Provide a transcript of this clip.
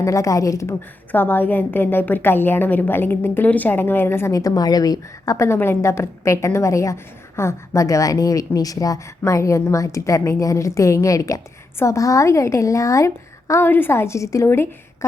എന്നുള്ള കാര്യമായിരിക്കും. ഇപ്പം സ്വാഭാവികമായിട്ട് എന്താ, ഇപ്പോൾ ഒരു കല്യാണം വരുമ്പോൾ അല്ലെങ്കിൽ എന്തെങ്കിലും ഒരു ചടങ്ങ് വരുന്ന സമയത്ത് മഴ പെയ്യും. അപ്പം നമ്മളെന്താ പെട്ടെന്ന് പറയുക? ആ ഭഗവാനേ വിഘ്നേശ്വര, മഴയൊന്ന് മാറ്റിത്തരണേ, ഞാനൊരു തേങ്ങ അടിക്കാം. സ്വാഭാവികമായിട്ട് എല്ലാവരും ആ ഒരു സാഹചര്യത്തിലൂടെ.